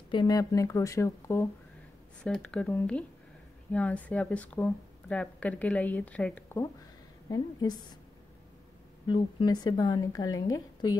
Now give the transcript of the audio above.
पे मैं अपने क्रोशे हुक को सेट करूँगी। यहाँ से आप इसको रैप करके लाइए थ्रेड को एंड इस लूप में से बाहर निकालेंगे तो ये।